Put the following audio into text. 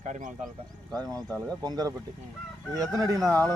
காரிமங்கலம் தாலுக்கா. காரிமங்கலம் தாலுகா, கொங்கரப்பட்டி. இது எத்தனை அடிங்கண்ணா ஆழம்?